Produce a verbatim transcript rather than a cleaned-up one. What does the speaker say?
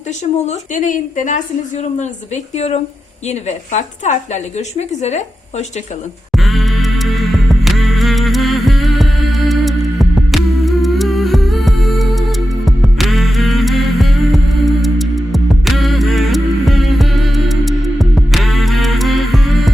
Muhteşem olur. Deneyin, denerseniz yorumlarınızı bekliyorum. Yeni ve farklı tariflerle görüşmek üzere. Hoşça kalın.